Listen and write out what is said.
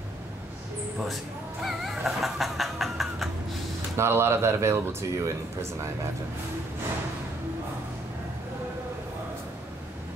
Pussy. Not a lot of that available to you in prison, I imagine.